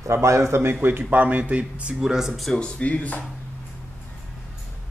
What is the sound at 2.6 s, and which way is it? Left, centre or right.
Speech, left.